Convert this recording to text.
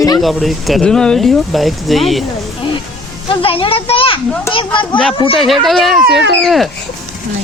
તો આપણે જૂનો વિડીયો. બાઇક જઈએ. જ્યાં ફૂટે શેટો છે, શેટો છે.